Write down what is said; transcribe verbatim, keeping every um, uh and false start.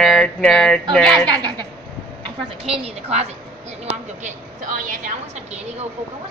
Nerd, nerd, nerd. Oh, yes, guys, guys, guys. I found some candy in the closet. You know I'm gonna get. So, oh yes, I want some candy. Go, go, go.